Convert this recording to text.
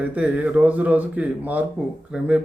అయితే రోజు రోజుకి మార్పు క్రమేపీ.